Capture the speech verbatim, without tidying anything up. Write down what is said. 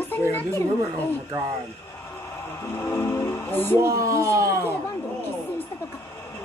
Wait, this women? Oh my god. Oh wow. バンドを結成したとか。